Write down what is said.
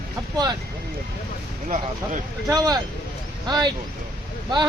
56, 58, 60, 62.